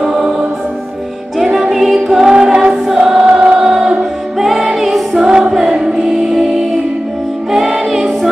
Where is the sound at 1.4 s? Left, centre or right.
Centre.